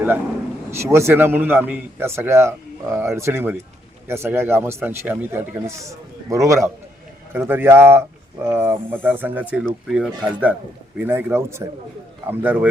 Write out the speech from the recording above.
आहे. शिवसेना म्हणून आम्ही या सगळ्या अडचणीमध्ये या सगळ्या ग्रामस्थांशी आम्ही त्या ठिकाणी बरोबर आहोत. खरं तर या मतदारसंघाचे लोकप्रिय खासदार विनायक राऊत साहेब, आमदार.